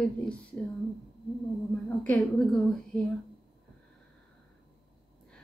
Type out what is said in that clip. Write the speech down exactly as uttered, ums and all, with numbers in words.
This um, woman. Okay, we go here.